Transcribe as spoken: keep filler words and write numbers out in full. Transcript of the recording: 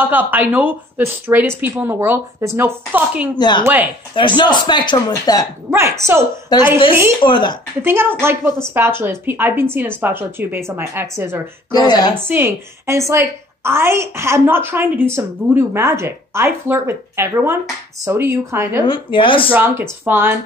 Up. I know the straightest people in the world. There's no fucking Yeah. way. There's no spectrum with that. Right. So I There's this hate or that. The thing I don't like about the spatula is I've been seeing a spatula too based on my exes or girls Yeah, yeah. I've been seeing. And it's like, I am not trying to do some voodoo magic. I flirt with everyone. So do you, kind of. Mm-hmm. Yes. When you're drunk, it's fun.